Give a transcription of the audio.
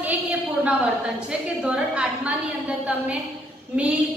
એક એ પુનરાવર્તન છે કે ધોરણ 8ની અંદર તમે મી.